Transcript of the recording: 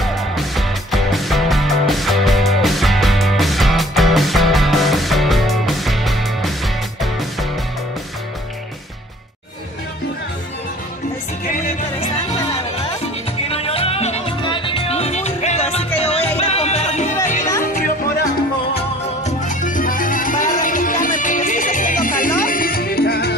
Así que muy interesante, la verdad. Muy, muy rico. Así que yo voy a ir a comprar mi bebida para refrescarme porque sí está haciendo calor.